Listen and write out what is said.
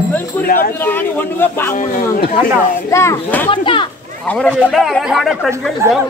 ஒண்ணுமே பார்க்க முடியல. அவர்களை விட அழகான பெண்கள்.